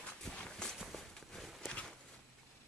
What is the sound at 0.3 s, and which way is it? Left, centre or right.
Walk, centre.